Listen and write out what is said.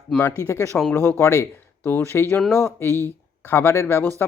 মাটি থেকে সংগ্রহ করে। তো সেই জন্য এই খাবারের ব্যবস্থা।